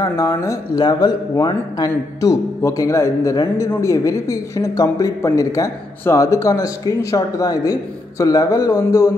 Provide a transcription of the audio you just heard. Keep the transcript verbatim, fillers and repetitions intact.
நான் level one and two, ஓகேங்களா, இந்த ரெண்டினுடைய வெரிஃபிகேஷனை கம்ப்ளீட் பண்ணியிருக்கேன். ஸோ அதுக்கான ஸ்க்ரீன்ஷாட் தான் இது. ஸோ லெவல் வந்து.